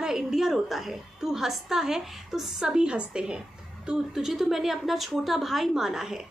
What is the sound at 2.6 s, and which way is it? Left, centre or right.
Speech, right.